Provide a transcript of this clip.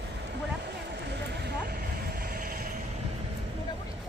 গোলাপ নিয়ে আমি চলে যাবো ঘর। মোটামুটি।